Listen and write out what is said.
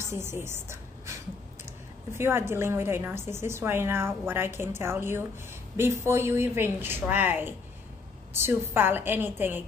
Narcissist. If you are dealing with a narcissist right now, what I can tell you, before you even try to file anything.